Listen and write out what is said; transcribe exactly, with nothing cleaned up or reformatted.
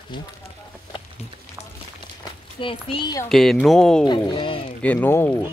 Que sí, hombre. Que no. Que no.